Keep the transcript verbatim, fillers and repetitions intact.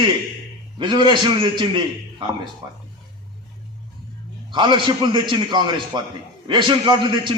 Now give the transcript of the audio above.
రిజర్వేషన్లు తెచ్చింది కాంగ్రెస్ పార్టీ, స్కాలర్షిప్లు తెచ్చింది కాంగ్రెస్ పార్టీ, రేషన్ కార్డులు తెచ్చింది.